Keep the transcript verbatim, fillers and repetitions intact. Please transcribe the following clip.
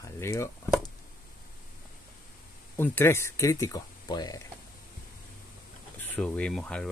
Al lío. Un tres crítico. Pues subimos al